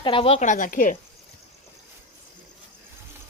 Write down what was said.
बोकडाचा खेळ.